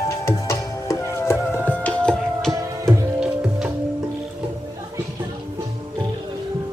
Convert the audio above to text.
(no speech)